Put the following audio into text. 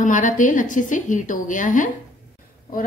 हमारा तेल अच्छे से हीट हो गया है और।